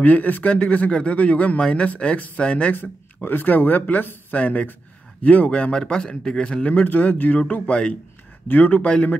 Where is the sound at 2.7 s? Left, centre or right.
Left.